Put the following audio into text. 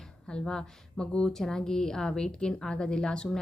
ಅಲ್ವಾ? ಮಗು ಚೆನ್ನಾಗಿ ವೆಯ್ಟ್ ಗೇನ್ ಆಗೋದಿಲ್ಲ ಸುಮ್ಮನೆ.